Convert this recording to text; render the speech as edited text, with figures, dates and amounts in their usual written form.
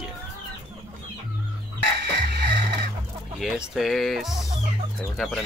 Y este es, tengo que aprender.